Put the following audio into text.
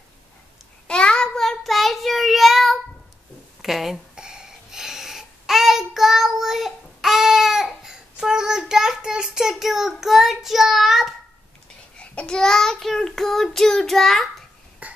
And I will pray for you. Good. And go and for the doctors to do a good job. And the doctor go to job.